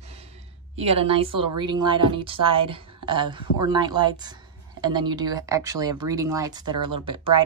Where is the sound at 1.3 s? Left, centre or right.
Right.